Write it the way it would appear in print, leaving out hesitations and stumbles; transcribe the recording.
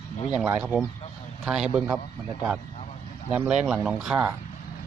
มีอย่างไรครับผม ถ่ายให้เบิ่งครับบรรยากาศ ยามแลงหลังหนองข่า